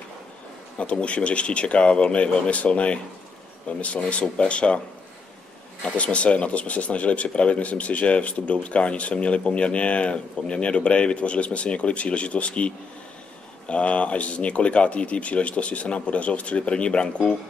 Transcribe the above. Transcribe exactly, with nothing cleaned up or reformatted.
Na tom užším hřišti čeká velmi, velmi silný, velmi silný soupeř a na to jsme se, na to jsme se snažili připravit. Myslím si, že vstup do utkání jsme měli poměrně, poměrně dobrý, vytvořili jsme si několik příležitostí. A až z několikátý té příležitosti se nám podařilo vstřelit první branku.